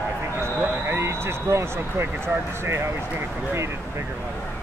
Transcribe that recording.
I think he's just growing so quick, it's hard to say how he's going to compete at the bigger level.